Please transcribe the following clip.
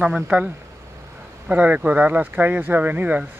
Ornamental para decorar las calles y avenidas.